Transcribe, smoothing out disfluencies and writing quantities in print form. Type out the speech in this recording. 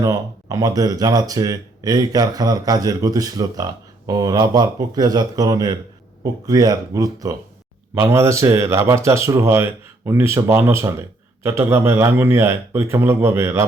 আমাদের জানাচ্ছে এই কারখানার কাজের গতিশীলতা ও রাবার প্রক্রিয়াজাতকরণের প্রক্রিয়ার গুরুত্ব। বাংলাদেশে রাবার চাষ শুরু হয় 1952 সালে। চট্টগ্রামের রাঙ্গুনিয়ায় পরীক্ষামূলকভাবে।